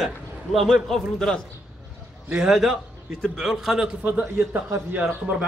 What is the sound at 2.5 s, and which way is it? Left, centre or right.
A man's voice, centre.